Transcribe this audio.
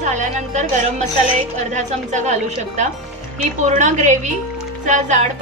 झाल्यानंतर गरम मसाला एक अर्धा चमचा घालू शकता. ही पूर्ण ग्रेव्हीचा जाड.